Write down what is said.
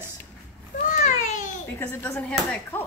Why? Because it doesn't have that coat.